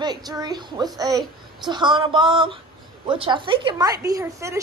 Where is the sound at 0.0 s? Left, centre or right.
Centre.